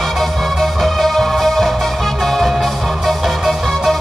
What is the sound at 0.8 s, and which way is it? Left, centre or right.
Music, centre.